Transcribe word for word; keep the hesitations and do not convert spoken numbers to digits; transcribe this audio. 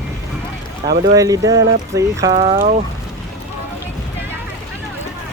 ตามมาด้วย leader นะครับสีขาว